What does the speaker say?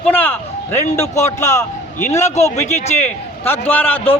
2 కోట్ల ఇండ్లకు బిగించి తద్వారా.